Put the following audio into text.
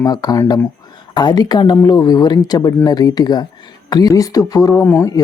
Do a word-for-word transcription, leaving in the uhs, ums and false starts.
కాండము. ఆదికాండంలో వివరించబడిన రీతిగా క్రీస్తు పూర్వము.